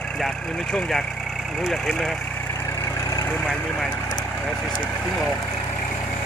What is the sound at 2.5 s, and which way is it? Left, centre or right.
Vehicle, left.